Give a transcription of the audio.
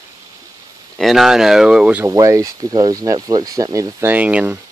And I know it was a waste because Netflix sent me the thing and